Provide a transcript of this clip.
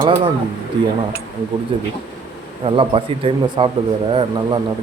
நல்லா தான் இருந்தது டீ. ஆனால் அங்கே குடித்தது நல்லா பசி டைமில் சாப்பிட்டது வேறு நல்லா.